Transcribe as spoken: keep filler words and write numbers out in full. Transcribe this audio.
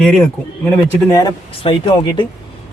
കയറി നിൽക്കും. ഇങ്ങനെ വെച്ചിട്ട് നേരെ സ്ട്രൈറ്റ് നോക്കിയിട്ട്.